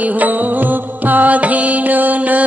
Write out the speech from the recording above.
हूँ, अधीन।